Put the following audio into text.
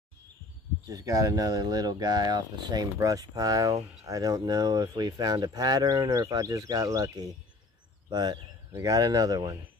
Just got another little guy off the same brush pile. I don't know if we found a pattern or if I just got lucky, but we got another one.